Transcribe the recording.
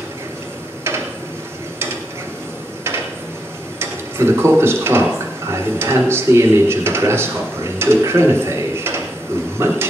For the corpus clock, I've enhanced the image of a grasshopper into a chronophage who munches